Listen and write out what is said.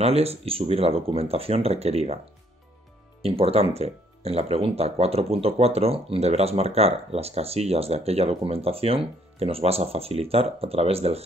Y subir la documentación requerida. Importante, en la pregunta 4.4 deberás marcar las casillas de aquella documentación que nos vas a facilitar a través del